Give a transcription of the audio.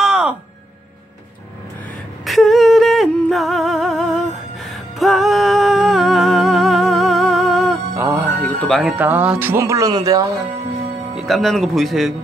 그랬나 봐. 아, 이것도 망했다. 두 번 불렀는데, 아, 땀나는 거 보이세요? 이거?